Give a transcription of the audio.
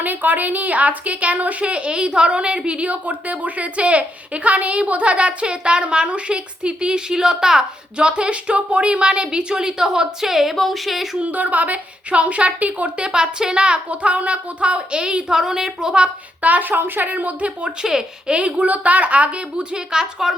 করেনি, আজকে কেন সে এই ধরনের ভিডিও করতে বসেছে? এখানেই বোঝা যাচ্ছে তার মানসিক স্থিতিশীলতা যথেষ্ট পরিমাণে বিচলিত হচ্ছে এবং সে সুন্দরভাবে সংসারটি করতে পারছে না। কোথাও না কোথাও এই ধরনের প্রভাব তার সংসারের মধ্যে পড়ছে। এইগুলো তার আগে বুঝে কাজকর্ম।